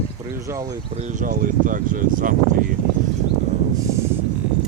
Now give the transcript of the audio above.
Приїжджали також з Англії.